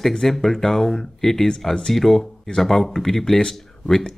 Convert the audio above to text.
Example down, it is a 0 is about to be replaced with